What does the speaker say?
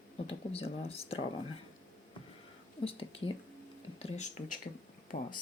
Отаку взяла з травами. Ось такі три штучки пасти.